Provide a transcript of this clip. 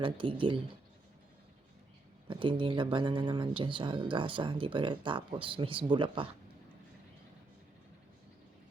Walang tigil. Matinding labanan na naman dyan sa Gaza. Hindi pa tapos. May Hezbollah pa.